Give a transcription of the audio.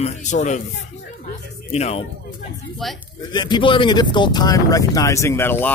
Sort of, you know, what? People are having a difficult time recognizing that a lot.